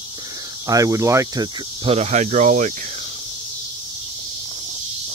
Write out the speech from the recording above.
I would like to put a hydraulic.